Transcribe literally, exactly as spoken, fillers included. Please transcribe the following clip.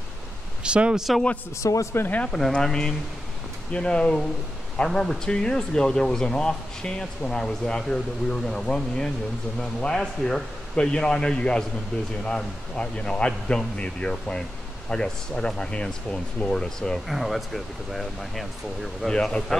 So, so what's, so what's been happening? I mean, you know, I remember two years ago there was an off chance when I was out here that we were gonna run the engines, and then last year, but you know, I know you guys have been busy, and I'm, I, you know, I don't need the airplane. I got, I got my hands full in Florida, so. Oh, that's good because I had my hands full here with other stuff. Yeah, okay.